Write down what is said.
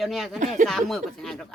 ยวเนี่ยฉันได้ 3 มื้อก็สิให้ดอก